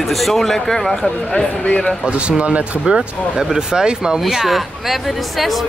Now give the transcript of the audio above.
Dit is zo lekker, wij gaan het uitproberen. Wat is er nou net gebeurd? We hebben er 5, maar we moesten... Ja, we hebben er 6.